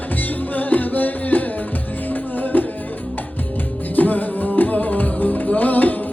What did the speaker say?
Bilme benim düşme, gitme Allah'ından.